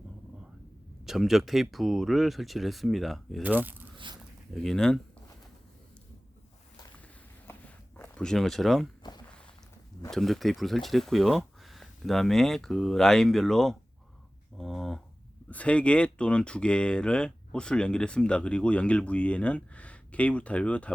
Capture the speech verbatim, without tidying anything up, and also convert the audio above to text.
점적 테이프를 설치를 했습니다. 그래서 여기는 보시는 것처럼 점적 테이프를 설치를 했고요. 그 다음에 그 라인별로 어, 세 개 또는 두 개를 호스를 연결했습니다. 그리고 연결 부위에는 케이블 타이로.